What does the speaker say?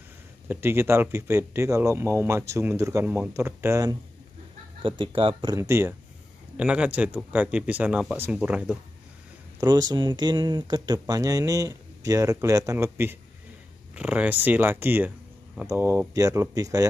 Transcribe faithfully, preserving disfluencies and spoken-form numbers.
Jadi kita lebih pede kalau mau maju mundurkan motor dan ketika berhenti ya. Enak aja itu, kaki bisa nampak sempurna itu. Terus mungkin kedepannya ini biar kelihatan lebih resi lagi ya, atau biar lebih kayak.